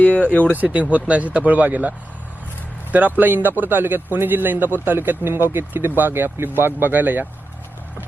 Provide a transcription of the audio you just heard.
एवढं सेटिंग होत नाही सीताफळ बागेला. तर आपला इंदापूर तालुक्यात, पुणे जिल्हा इंदापूर तालुक्यात निमगाव केतकी ते बाग आहे. आपली बाग बघायला या.